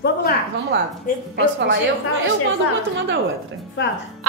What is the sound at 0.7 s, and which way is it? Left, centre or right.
Speech, right.